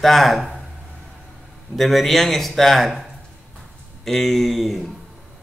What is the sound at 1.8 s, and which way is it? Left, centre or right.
A man's voice, centre.